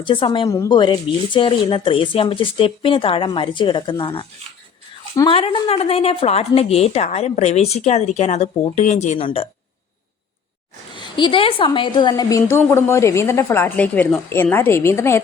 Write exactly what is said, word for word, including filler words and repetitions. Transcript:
കുറച്ച് സമയം മുമ്പ് വരെ വീൽ ചെയറിൽ ഇരുന്ന ത്രേസ്യാമ്മച്ചി സ്റ്റെപ്പിന് താഴെ മരിച്ചു കിടക്കുന്നതാണ്. മരണം നടന്നതിനെ ഫ്ലാറ്റിന്റെ ഗേറ്റ് ആരും പ്രവേശിക്കാതിരിക്കാൻ അത് പൂട്ടുകയും ചെയ്യുന്നുണ്ട്. ഇതേ സമയത്ത് തന്നെ ബിന്ദുവും കുടുംബവും രവീന്ദ്രന്റെ ഫ്ലാറ്റിലേക്ക് വരുന്നു. എന്നാൽ രവീന്ദ്രൻ.